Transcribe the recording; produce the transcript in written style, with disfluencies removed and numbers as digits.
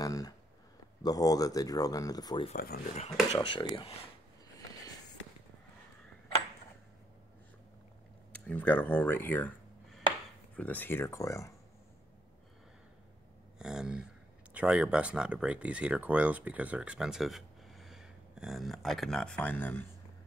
And the hole that they drilled into the 4500, which I'll show you. You've got a hole right here for this heater coil. And try your best not to break these heater coils because they're expensive, and I could not find them.